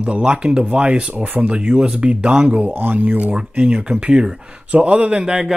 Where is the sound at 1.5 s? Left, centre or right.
Right.